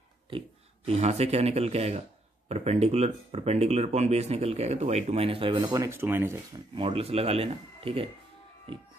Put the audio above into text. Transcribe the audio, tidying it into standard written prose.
ठीक, तो यहाँ से क्या निकल के आएगा, perpendicular upon base निकल के आएगा, तो y2 minus y1 upon x2 minus x1, modulus लगा लेना, ठीक है।